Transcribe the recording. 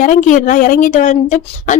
இறங்கிடுறான். இறங்கிட்டு வந்துட்டு.